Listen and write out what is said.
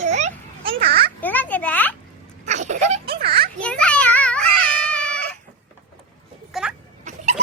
은서, 윤서집에 은서, 윤서예요. 와! 끊어?